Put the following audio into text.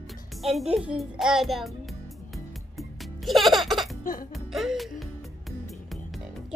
And this is Adam.